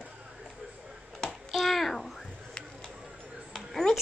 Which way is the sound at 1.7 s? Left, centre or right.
Centre.